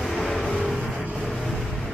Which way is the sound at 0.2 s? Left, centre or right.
Centre.